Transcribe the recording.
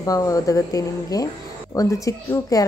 ಒದಗುತ್ತೆ ನಿಮಗೆ. ಒಂದು ಚಿಕ್ಕ.